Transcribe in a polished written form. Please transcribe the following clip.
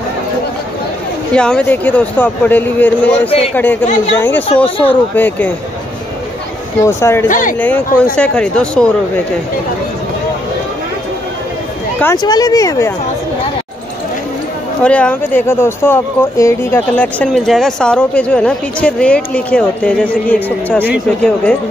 यहाँ पे देखिए दोस्तों आपको डेली वेयर में ऐसे कड़े के मिल जाएंगे 100-100 रुपए के। बहुत सारे डिजाइन मिलेंगे, कौन से खरीदो 100 रुपए के। कांच वाले भी हैं भैया। और यहाँ पे देखो दोस्तों आपको एडी का कलेक्शन मिल जाएगा। सारों पे जो है ना पीछे रेट लिखे होते हैं, जैसे कि 150 रुपये के हो गए।